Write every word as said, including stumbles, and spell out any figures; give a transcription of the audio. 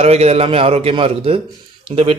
பறவைகள் எல்லாமே ஆரோக்கியமாக இருக்குது. இந்த.